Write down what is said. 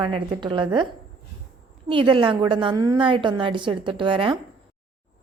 ആണ് എടുത്തിട്ടുള്ളത്. ഇനി ഇതെല്ലാം കൂടെ നന്നായിട്ടൊന്ന് അടിച്ചെടുത്തിട്ട് വരാം.